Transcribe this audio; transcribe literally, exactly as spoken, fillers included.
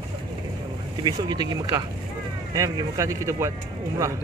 Nanti besok kita pergi Mekah. Eh, pergi Mekah nanti kita buat umrah.